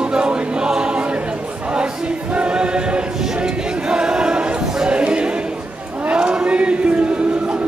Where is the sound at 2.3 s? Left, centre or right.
Right.